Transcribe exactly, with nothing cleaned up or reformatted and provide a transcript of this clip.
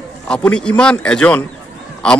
আপুনি ইমান এজন।